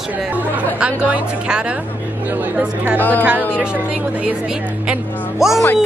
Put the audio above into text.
Yesterday. I'm going to CATA, the CATA leadership thing with ASB, and oh my